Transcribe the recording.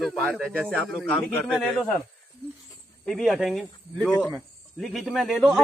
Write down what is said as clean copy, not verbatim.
बात है, जैसे आप लोग काम करते थे। लिखित में ले लो सर, ये भी हटेंगे। लिखित में ले लो।